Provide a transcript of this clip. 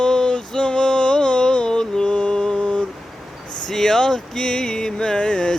Olur, siyah giyme.